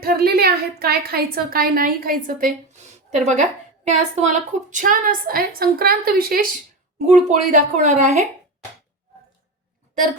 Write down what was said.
ठरलेले आहेत काय खायचं काय नाही खायचं ते. तर बघा, मी आज तुम्हाला खूप छान असं संक्रांत विशेष गुळपोळी दाखवणार आहे. तर.